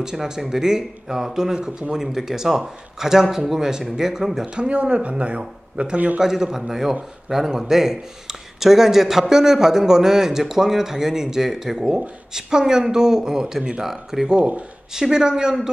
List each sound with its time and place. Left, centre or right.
0.0 s a man's voice: centre
4.6 s speech: right
6.1 s a man's voice: centre